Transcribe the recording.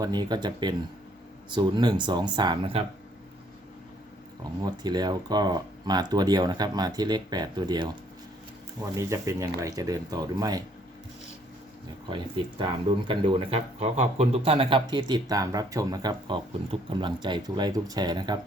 วันนี้ก็จะเป็น 0123 นะครับ ของงวดที่แล้วก็มาตัวเดียวนะครับ มาที่เลข 8 ตัวเดียว วันนี้จะเป็นอย่างไรจะเดินต่อหรือไม่ เดี๋ยวคอยติดตามลุ้นกันดูนะครับ ขอขอบคุณทุกท่านนะครับที่ติดตามรับชมนะครับ ขอบคุณทุกกำลังใจทุกไลค์ทุกแชร์นะครับ